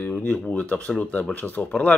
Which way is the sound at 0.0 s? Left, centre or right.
Left.